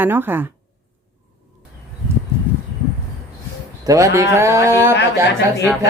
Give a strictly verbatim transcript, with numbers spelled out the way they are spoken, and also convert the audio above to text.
เนาะค่ะ สวัสดีครับ อาจารย์ศักดิ์สิทธิ์